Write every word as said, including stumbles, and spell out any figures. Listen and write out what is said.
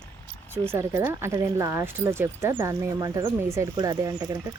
చూసారు కదా, అంటే నేను లాస్ట్లో చెప్తా దాన్ని ఏమంటారో, మీ సైడ్ కూడా అదే అంటే కనుక.